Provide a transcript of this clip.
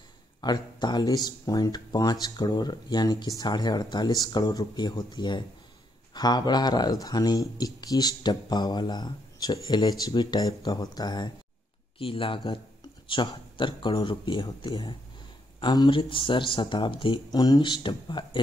48.5 करोड़ यानी कि 48.5 करोड़ रुपये होती है। हावड़ा राजधानी 21 डब्बा वाला जो LHB type का होता है की लागत 74 करोड़ रुपये होती है। अमृतसर शताब्दी 19 डब्बा।